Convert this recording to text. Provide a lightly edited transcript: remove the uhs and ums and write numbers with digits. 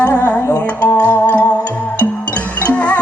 มอง